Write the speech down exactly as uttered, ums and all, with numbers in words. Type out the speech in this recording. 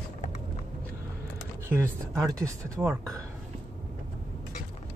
Here is the artist at work.